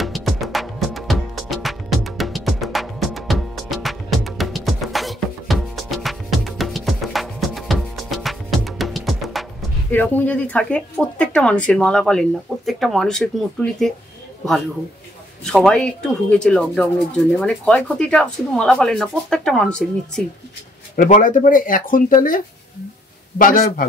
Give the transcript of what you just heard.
এরকম যদি থাকে প্রত্যেকটা মানুষের, মালা পালেন না, প্রত্যেকটা মানুষের কুমোরটুলিতে ভালো হোক। সবাই একটু ভুগেছে লকডাউনের জন্য, মানে ক্ষয়ক্ষতিটা শুধু মালা পালেন না, প্রত্যেকটা মানুষের মৃৎশিল্পী। মানে বলা যেতে পারে এখন তাহলে বাজার ভালো।